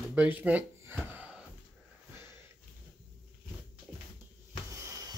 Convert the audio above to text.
The basement.